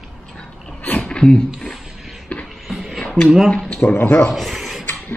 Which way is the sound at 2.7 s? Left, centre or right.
Centre.